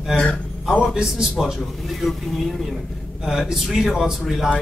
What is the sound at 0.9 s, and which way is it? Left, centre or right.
Speech, centre.